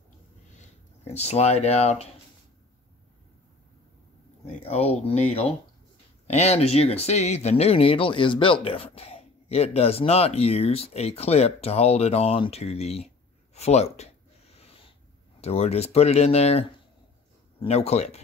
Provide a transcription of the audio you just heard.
You can slide out the old needle. And as you can see, the new needle is built different. It does not use a clip to hold it on to the float. So we'll just put it in there, no clip.